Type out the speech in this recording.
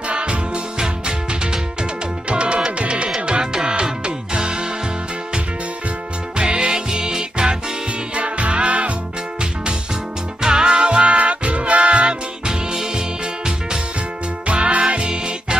Kauka, wote wakapita. Wengi kati ya hao hawakuamini.